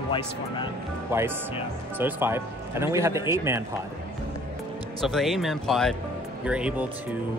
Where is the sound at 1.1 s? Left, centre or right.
Centre.